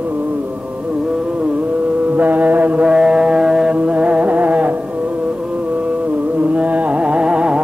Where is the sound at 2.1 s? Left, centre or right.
Right.